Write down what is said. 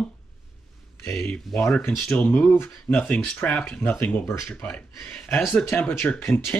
Water can still move, nothing's trapped, nothing will burst your pipe. As the temperature continues